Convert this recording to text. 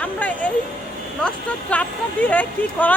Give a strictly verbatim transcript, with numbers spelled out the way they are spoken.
আমরা এই নষ্ট ট্রাপটা দিয়ে কি করা।